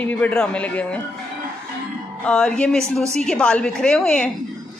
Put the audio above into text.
TV पे ड्रामे लगे हुए हैं। और ये मिस लूसी के बाल बिखरे हुए हैं।